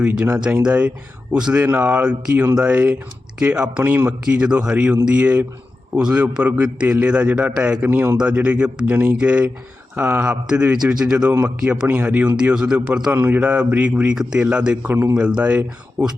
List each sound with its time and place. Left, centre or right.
0.0 s a man's voice: centre
8.2 s a man's voice: centre
9.9 s speech: right
10.2 s a man's voice: centre
15.1 s a man's voice: centre